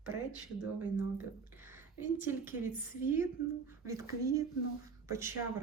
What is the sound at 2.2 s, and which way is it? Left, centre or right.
Speech, centre.